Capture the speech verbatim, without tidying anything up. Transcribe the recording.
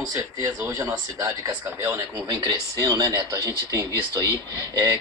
Com certeza, hoje a nossa cidade de Cascavel, né, como vem crescendo, né, Neto? A gente tem visto aí é,